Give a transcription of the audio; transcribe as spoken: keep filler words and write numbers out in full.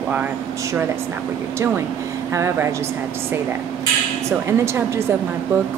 Are. I'm sure that's not what you're doing. However, I just had to say that. So in the chapters of my book,